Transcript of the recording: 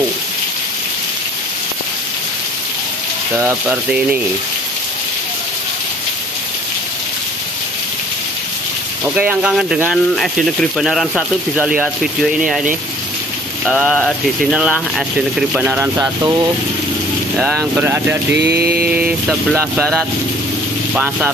Seperti ini. Oke, yang kangen dengan SD Negeri Banaran 1 bisa lihat video ini ya ini. Di sinilah SD Negeri Banaran 1 yang berada di sebelah barat Pasar.